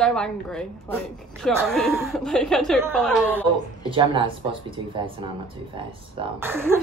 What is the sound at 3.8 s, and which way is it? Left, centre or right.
Speech, centre.